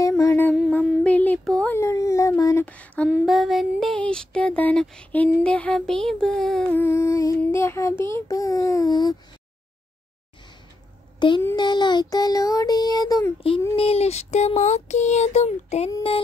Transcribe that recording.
മണം, അമ്പിളി പോലുള്ള മനം, അമ്പവന്റെ ഇഷ്ടധനം, എന്റെ ഹബീബ്, എന്റെ ഹബീബ്. തെന്നലായി തലോടിയതും എന്നിൽ ഇഷ്ടമാക്കിയതും തെന്നൽ.